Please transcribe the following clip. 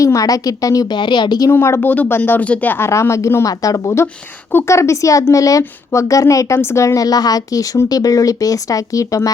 ಮಾಡೋಕ್ಕಿಟ್ಟ ನೀವು ಬೇರೆ ಅಡುಗೆನೂ ಮಾಡ್ಬೋದು, ಬಂದವ್ರ ಜೊತೆ ಆರಾಮಾಗಿಯೂ ಮಾತಾಡ್ಬೋದು. ಕುಕ್ಕರ್ ಬಿಸಿ ಆದಮೇಲೆ ಒಗ್ಗರಣೆ ಐಟಮ್ಸ್ಗಳನ್ನೆಲ್ಲ ಹಾಕಿ, ಶುಂಠಿ ಬೆಳ್ಳುಳ್ಳಿ ಪೇಸ್ಟ್ ಹಾಕಿ,.